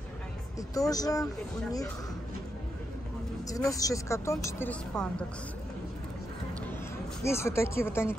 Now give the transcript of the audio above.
И тоже у них 96 коттон, 4 спандекс. Есть вот такие вот они.